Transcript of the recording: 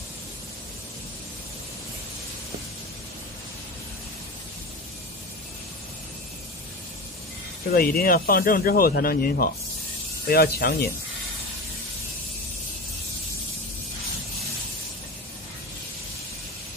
这个一定要放正之后才能拧好，不要强拧。